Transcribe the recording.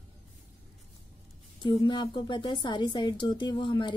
Cube में आपको पता है सारी साइड जो होती है वो हमारी।